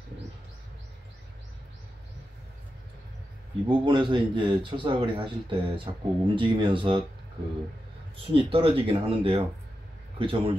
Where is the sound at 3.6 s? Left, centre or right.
Centre.